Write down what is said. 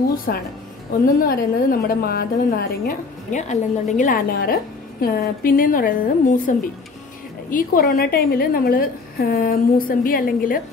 ജ്യൂസാണ്. ഒന്നെന്ന് പറയുന്നത് നമ്മുടെ മാതള നാരങ്ങ, അല്ലെന്നുണ്ടെങ്കിൽ അനാറ്, പിന്നെന്ന് പറയുന്നത് മൂസമ്പി. ഈ കൊറോണ ടൈമിൽ നമ്മൾ മൂസമ്പി അല്ലെങ്കിൽ